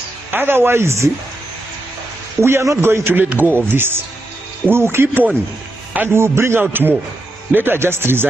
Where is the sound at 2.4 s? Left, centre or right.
Right.